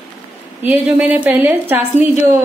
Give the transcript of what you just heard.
ये जो मैंने पहले चाशनी जो